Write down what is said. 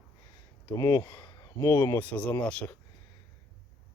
Тому молимося за наших.